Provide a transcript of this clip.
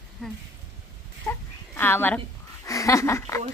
આ અમારા.